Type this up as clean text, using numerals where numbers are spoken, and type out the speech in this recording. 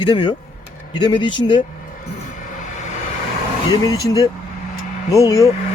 Gidemiyor. Gidemediği için de ne oluyor?